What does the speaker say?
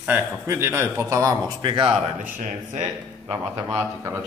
Ecco, quindi noi potevamo spiegare le scienze, la matematica, la